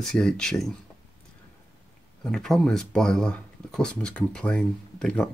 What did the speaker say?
CHE. And the problem is boiler. The customers complain they're not